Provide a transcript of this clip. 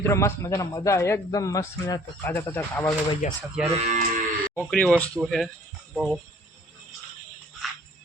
મિત્રો, મસ્ત મજાના મજા, એકદમ મસ્ત મજા, તાજા તાજા ધાબા ધોવાઈ ગયા છે અત્યારે. છોકરી વસ્તુ છે બહુ.